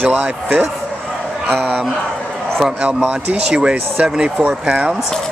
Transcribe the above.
July 5th from El Monte. She weighs 74 pounds.